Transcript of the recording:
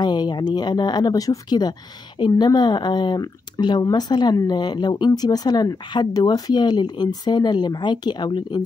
يعني أنا بشوف كده. إنما لو انت مثلا حد وافية للإنسانة اللي معاكي أو للإنسان.